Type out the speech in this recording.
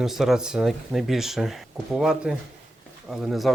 Будемо старатися найбільше купувати, але не завжди.